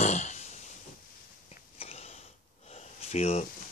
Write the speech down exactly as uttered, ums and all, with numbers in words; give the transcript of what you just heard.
Feel it.